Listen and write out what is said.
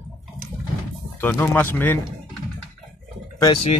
Το νου μας μην πέσει.